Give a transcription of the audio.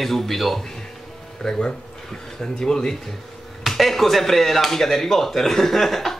Subito. Prego, eh. Senti i bolletti. Ecco sempre l'amica di Harry Potter.